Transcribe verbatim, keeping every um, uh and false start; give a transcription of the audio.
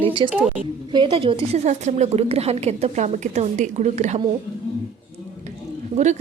తెలియజేస్తూ, వేద జ్యోతిష శాస్త్రంలో గురుగ్రహానికి ఎంతో ప్రాముఖ్యత ఉంది. గురుగ్రహము గురు.